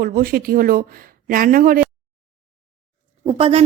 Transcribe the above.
বলবো সেটি হলো রান্নাঘরে উপাদান।